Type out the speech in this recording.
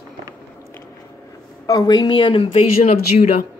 Aramean invasion of Judah.